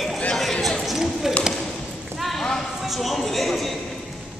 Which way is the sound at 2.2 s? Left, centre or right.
Centre.